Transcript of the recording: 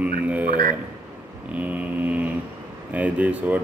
This what.